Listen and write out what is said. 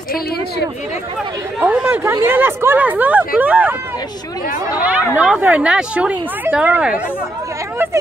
Oh my God, mira las colas, look, look. They're shooting stars. No, they're not shooting stars.